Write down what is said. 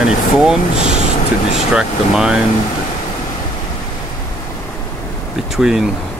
Many phones to distract the mind between